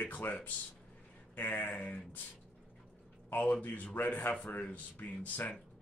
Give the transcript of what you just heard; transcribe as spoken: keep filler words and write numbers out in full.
Eclipse and all of these red heifers being sent.